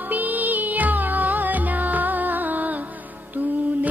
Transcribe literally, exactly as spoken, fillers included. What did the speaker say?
पियाला। तूने।